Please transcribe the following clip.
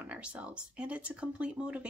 On ourselves, and it's a complete motivation.